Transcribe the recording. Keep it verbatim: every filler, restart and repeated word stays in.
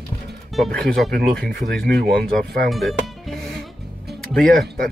But because I've been looking for these new ones, I've found it. But yeah, that.